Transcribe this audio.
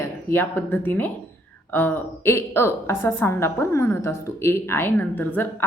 या पद्धतीने ए अ असा साऊंड आपण म्हणत असतो. AI नंतर जर.